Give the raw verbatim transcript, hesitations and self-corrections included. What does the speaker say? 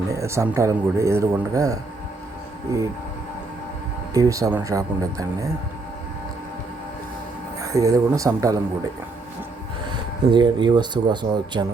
సంటాలం గుడి ఎదురుగుండగా ఈ టీవీ సామాన్ షాప్ ఉంటుందండి. ఎదురుగుండా సంటాలం గుడి. ఇది ఈ వస్తువు కోసం వచ్చాను.